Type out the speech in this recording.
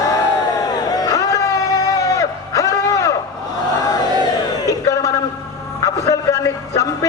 Harrow harrow. ఇక్కడ మనం అఫ్జల్ ఖాన్ని చంపి.